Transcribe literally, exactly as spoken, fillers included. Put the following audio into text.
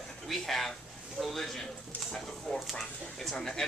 We have religion at the forefront. It's on the edge.